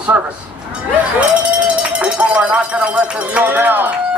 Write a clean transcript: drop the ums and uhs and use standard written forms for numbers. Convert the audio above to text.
Service. People are not going to let this go down.